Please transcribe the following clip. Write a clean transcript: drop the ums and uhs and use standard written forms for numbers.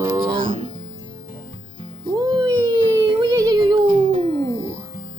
Ui, ui, ui, ui, ui.